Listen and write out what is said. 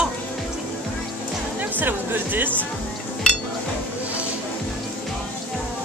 I never said it was good at this.